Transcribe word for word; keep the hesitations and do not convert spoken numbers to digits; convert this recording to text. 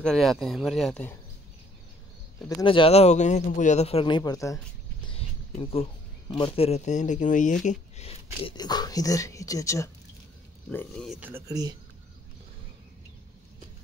कर जाते हैं, मर जाते हैं। अब इतना ज़्यादा हो गए हैं कि हमको ज़्यादा फ़र्क नहीं पड़ता है, इनको मरते रहते हैं। लेकिन वही है कि ये देखो इधर ये चाचा, नहीं नहीं ये तो लकड़ी है।